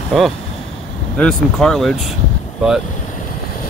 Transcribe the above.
Oh, there's some cartilage, but